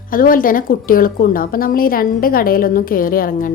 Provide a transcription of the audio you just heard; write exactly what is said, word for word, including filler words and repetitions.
അതുപോലെ തന്നെ കുട്ടികൾക്കും ഉണ്ടാവും. അപ്പോൾ നമ്മൾ ഈ രണ്ട് കടയിലൊന്നും കയറി ഇറങ്ങണ്ട.